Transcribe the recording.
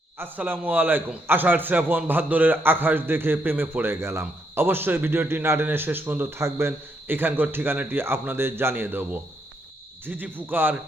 আসসালামু আলাইকুম। আষাঢ় শ্রাবণ ভাদ্রের আকাশ দেখে প্রেমে পড়ে গেলাম। অবশ্যই ভিডিওটি না টেনে শেষ পর্যন্ত থাকবেন। এখানকার ঠিকানাটি আপনাদের জানিয়ে দেব। ঝিঝি পোকার।